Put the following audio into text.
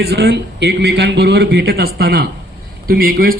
जण एकमेकांबरोबर भेटत असताना तुम्ही एक वेळेस.